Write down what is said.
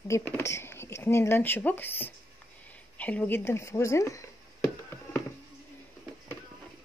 جبت 2 lunch box حلو جدا frozen.